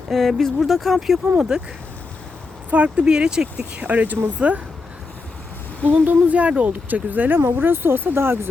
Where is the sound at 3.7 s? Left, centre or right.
Right.